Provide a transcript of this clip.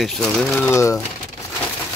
So this is the